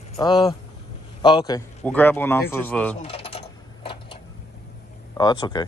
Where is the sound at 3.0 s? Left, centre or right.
Left.